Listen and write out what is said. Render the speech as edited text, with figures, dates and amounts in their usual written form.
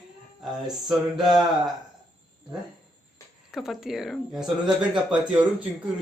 Sonunda ne? Kapatıyorum. Ya sonunda ben kapatıyorum çünkü.